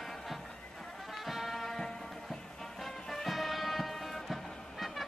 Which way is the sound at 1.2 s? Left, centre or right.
Centre.